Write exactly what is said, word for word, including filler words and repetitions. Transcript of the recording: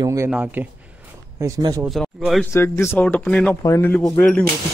होंगे नहा के। इसमें सोच रहा हूँ guys check this out, अपनी ना फाइनली वो वेल्डिंग हो।